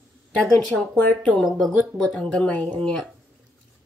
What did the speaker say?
Dagan siyang kwarto, magbagutbot ang gamay unya.